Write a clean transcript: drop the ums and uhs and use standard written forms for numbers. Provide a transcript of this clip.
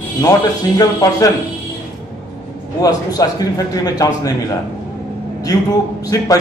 Not a single person वो उस ice cream factory में चांस नहीं मिला, ड्यू टू सिर्फ।